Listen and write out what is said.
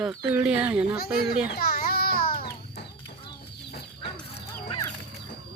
Qwj liaj, yog no qwj liaj.